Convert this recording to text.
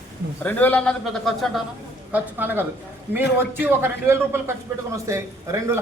2000 అన్నది పెద్ద ఖర్చు అంటానా? ఖర్చు కానే కాదు. మీరు వచ్చి ఒక 2000 రూపాయలు ఖర్చు పెట్టుకుని వస్తే 2